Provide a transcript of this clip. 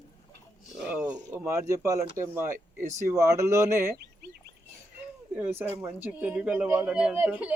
ఓ మాట చెప్పాలంటే మా ఎస్సీ వాడలోనే వ్యవసాయం మంచి తెలివిగల వాడని అంటారు.